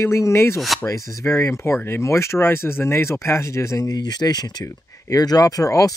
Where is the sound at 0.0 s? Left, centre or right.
Left.